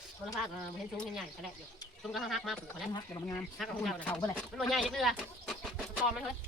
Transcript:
โหระพาก็บ่เห็นสูงเห็นใหญ่ไปแล้วอยู่สูงก็ฮักมาปลูกเขาแล้ว ฮักแต่มันงาม ฮักของเจ้าน่ะ เขาไปเลย มันบ่ใหญ่จักเทื่อตอนมันเฮ้ย